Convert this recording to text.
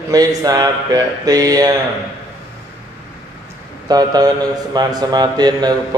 មិ សព្វទា។ តទៅនឹងបានសមាទាននៅ